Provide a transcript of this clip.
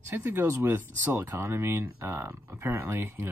Same thing goes with silicone. I mean, apparently,